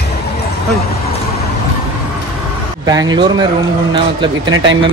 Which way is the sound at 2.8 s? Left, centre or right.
Centre.